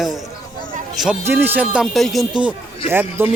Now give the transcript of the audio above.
সব জিনিসের দামটাই কিন্তু একদমই।